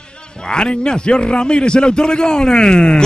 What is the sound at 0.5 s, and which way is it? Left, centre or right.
A man's voice, left.